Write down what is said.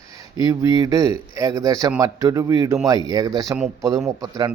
ഈ വീട് ഏകദേശം മറ്റൊരു വീടുമായി ഏകദേശം 30-32.